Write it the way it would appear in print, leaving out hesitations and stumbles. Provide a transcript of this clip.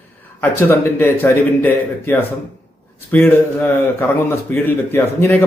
അച്ചുതണ്ടിന്റെ ചരിവിന്റെ വ്യത്യാസം, സ്പീഡ്, കറങ്ങുന്ന സ്പീഡിൽ വ്യത്യാസം, ഇങ്ങനെയൊക്കെ.